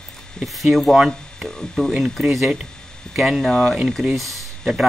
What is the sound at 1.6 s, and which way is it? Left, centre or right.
Speech, centre.